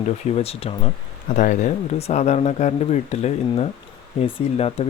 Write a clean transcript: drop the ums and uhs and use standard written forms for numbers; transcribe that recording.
Of view വെച്ചിട്ടാണ്. അതായത് ഒരു സാധാരണക്കാരന്റെ വീട്ടിൽ ഇന്ന് AC ഇല്ലാത്ത.